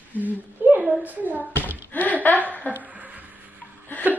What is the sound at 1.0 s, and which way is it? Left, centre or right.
Speech, right.